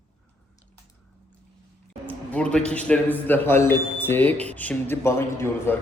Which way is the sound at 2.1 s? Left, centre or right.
Centre.